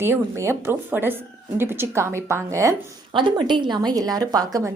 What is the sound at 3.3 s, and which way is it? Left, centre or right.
A woman's voice, right.